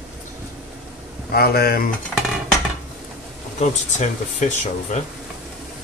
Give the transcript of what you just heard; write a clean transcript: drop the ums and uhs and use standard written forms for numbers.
I'm going to turn the fish over.